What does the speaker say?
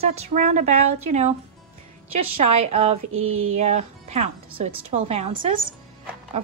That's round about, you know, just shy of a pound. So it's 12 ounces of